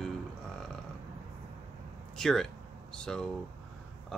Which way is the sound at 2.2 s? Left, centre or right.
Centre.